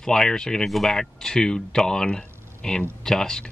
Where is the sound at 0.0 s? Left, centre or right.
Centre.